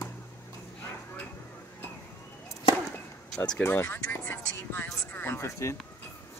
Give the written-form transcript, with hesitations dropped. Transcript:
That's a good one. 115 miles per hour. 115.